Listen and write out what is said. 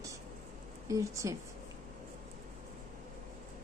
Bir çift.